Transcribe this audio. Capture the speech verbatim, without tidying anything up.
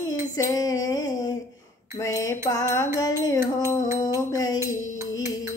से मैं पागल हो गई।